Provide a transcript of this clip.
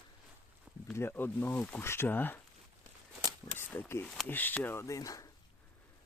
Біля одного куща. Ось такий іще один.